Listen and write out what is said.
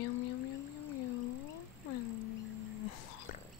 Meow, meow, meow, meow, meow.